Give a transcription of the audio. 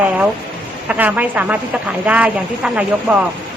แล้วนะคะไม่สามารถที่จะขายได้อย่างที่ท่านนายกบอก